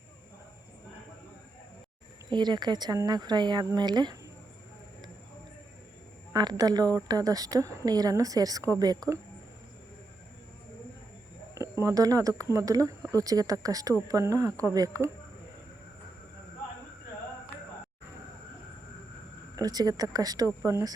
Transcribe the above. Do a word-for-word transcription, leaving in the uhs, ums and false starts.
ಹೀರೆಕಾಯಿ ಚೆನ್ನಾಗಿ ಫ್ರೈ ಆದಮೇಲೆ ಅರ್ಧ ಲೋಟದಷ್ಟು ನೀರನ್ನು ಸೇರಿಸ್ಕೋಬೇಕು. ಮೊದಲು ಅದಕ್ಕೆ ಮೊದಲು ರುಚಿಗೆ ತಕ್ಕಷ್ಟು ಉಪ್ಪನ್ನು ಹಾಕ್ಕೋಬೇಕು. ರುಚಿಗೆ ತಕ್ಕಷ್ಟು ಉಪ್ಪನ್ನು.